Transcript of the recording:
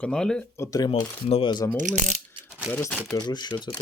Каналі. Отримав нове замовлення. Зараз покажу, що це.